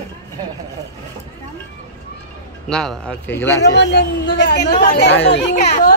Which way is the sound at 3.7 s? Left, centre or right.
Left.